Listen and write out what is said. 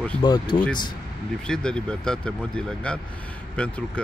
Bătuți. Lipsit de libertate în mod ilegal, pentru că